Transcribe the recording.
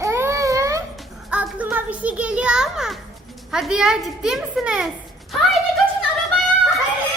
Aklıma bir şey geliyor ama. Hadi ya, ciddi misiniz? Haydi koşun arabaya.